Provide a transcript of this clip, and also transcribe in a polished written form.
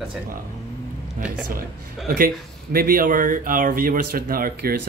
That's it. Wow. Nice one. Okay, maybe our viewers right now are curious.